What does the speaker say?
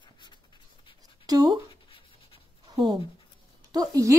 to home. तो ये।